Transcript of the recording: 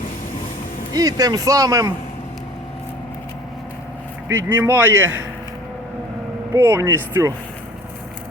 І тим самим піднімає повністю